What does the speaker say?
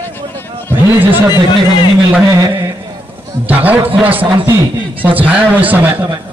पहले जैसा देखने को नहीं मिल रहे हैं। डगआउट पूरा शांति सा छाया हुआ इस समय।